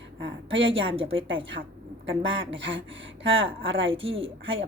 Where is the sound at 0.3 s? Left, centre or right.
Right.